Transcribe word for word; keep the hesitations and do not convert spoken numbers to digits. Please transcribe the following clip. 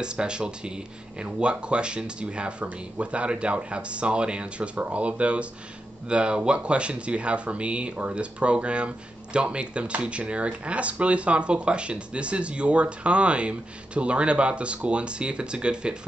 Specialty, and what questions do you have for me? Without a doubt, have solid answers for all of those. The what questions do you have for me or this program? Don't make them too generic. Ask really thoughtful questions. This is your time to learn about the school and see if it's a good fit for